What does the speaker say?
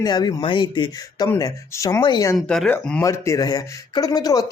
આવી માહિતી તમને સમયાંતરે મળતી રહે. ખેડૂત મિત્રો.